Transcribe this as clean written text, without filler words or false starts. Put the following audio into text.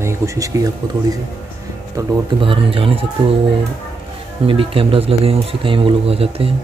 की कोशिश की आपको थोड़ी सी। तो डोर के बाहर हम जा नहीं सकते, वो में भी कैमराज लगे हैं, उसी टाइम वो लोग आ जाते हैं।